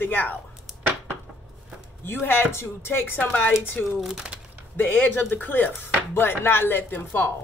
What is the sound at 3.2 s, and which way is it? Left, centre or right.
Speech, left.